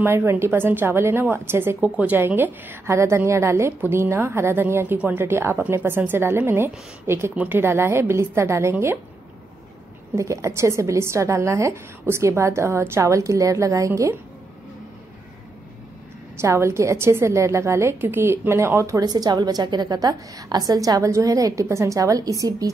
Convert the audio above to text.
हमारे 20% चावल है ना वो अच्छे से कुक हो जाएंगे। हरा धनिया डालें, पुदीना, हरा धनिया की क्वांटिटी आप अपने पसंद से डालें, मैंने एक एक मुट्ठी डाला है। बिलिस्ता डालेंगे, देखिए अच्छे से बिलिस्ता डालना है। उसके बाद चावल की लेयर लगाएंगे, चावल के अच्छे से लेयर लगा ले, क्योंकि मैंने और थोड़े से चावल बचा के रखा था। असल चावल जो है ना 80% चावल इसी बीच।